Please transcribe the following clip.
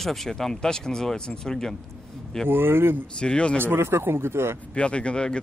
Вообще, там тачка называется «Инсургент». Я Блин. Серьезно говорю. Смотри, в каком GTA? Пятый GTA.